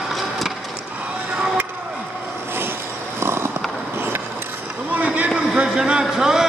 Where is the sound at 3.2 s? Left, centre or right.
Right.